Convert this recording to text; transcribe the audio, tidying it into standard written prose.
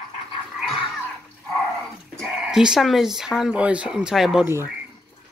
Did he slam his hand or his entire body?